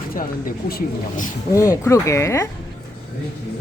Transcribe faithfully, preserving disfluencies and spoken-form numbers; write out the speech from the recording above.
크지 않은데 꽃이 그냥 엄청. 오, 그러게.